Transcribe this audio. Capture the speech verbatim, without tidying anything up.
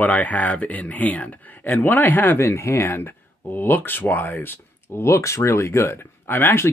What I have in hand. And what I have in hand, looks-wise, looks really good. I'm actually